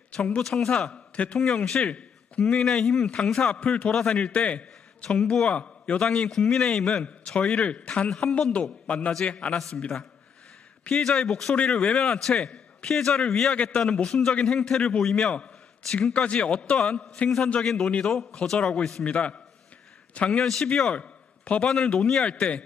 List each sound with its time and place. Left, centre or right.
0.1 s speech: left
0.4 s a man's voice: centre
1.4 s speech: centre
2.4 s a man's voice: centre
3.3 s a man's voice: left
13.6 s a man's voice: left
17.6 s a man's voice: centre
19.0 s a man's voice: left
20.2 s a man's voice: centre